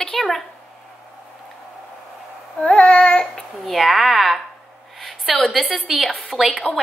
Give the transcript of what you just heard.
The camera. Look. Yeah. So this is the Flakaway